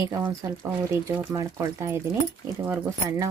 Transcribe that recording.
ಈಗ ಒಂದು ಸ್ವಲ್ಪ ಉರಿ ಜೋರು ಮಾಡ್ಕೊಳ್ತಾ ಇದ್ದೀನಿ. ಇದುವರೆಗೂ ಸಣ್ಣ.